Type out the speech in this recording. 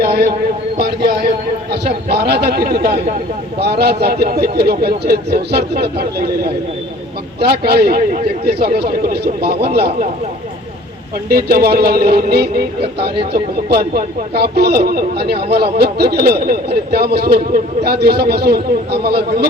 आहेत, पारधी आहेत, अशा 12 जाती तिथं आहेत. 12 जातींपैकी लोकांचे संसार तिथं थाटले गेलेले आहेत. मग त्या काळी 31 ऑगस्ट 1952ला पंडित जवाहरलाल नेहरूंनी त्या तारेचं कुंपण कापलं आणि आम्हाला मुक्त केलं आणि त्यापासून, त्या दिवसापासून आम्हाला विमुक्त.